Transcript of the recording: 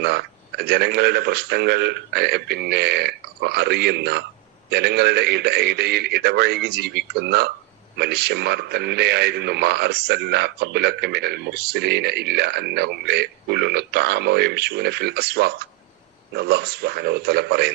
ജനങ്ങളുടെ പ്രശ്നങ്ങൾ പിന്നെ അറിയുന്ന, ജനങ്ങളുടെ ഇടയിൽ ഇടപഴകി ജീവിക്കുന്ന മനുഷ്യന്മാർ തന്നെയായിരുന്നു. മാ അർസൽനാ ഖബ്ലക മിനൽ മുർസലീന ഇല്ലാ അന്നഹും ലയഅകുലൂന ത്വആമ വയംശൂന ഫിൽ അസ്വാഖ് എന്ന് അല്ലാഹു സുബ്ഹാനഹു വതആല പറയുന്നു.